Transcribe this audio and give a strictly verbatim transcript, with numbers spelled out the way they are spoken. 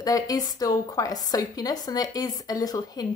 There is still quite a soapiness and there is a little hint